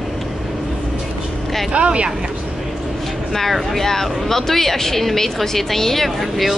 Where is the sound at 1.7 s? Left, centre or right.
Right.